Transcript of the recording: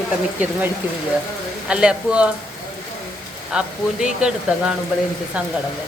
മിക്കതും വഴിക്ക് വീഴുക അല്ലേ അപ്പുവോ? അപ്പുവിന്റെ ഈ കെടുത്തം കാണുമ്പോൾ എനിക്ക് സങ്കടം വരും.